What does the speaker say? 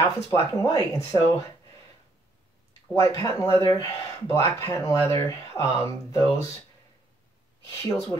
Outfit's black and white, and so white patent leather, black patent leather, those heels would